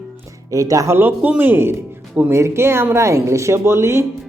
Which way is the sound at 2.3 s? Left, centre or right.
Right.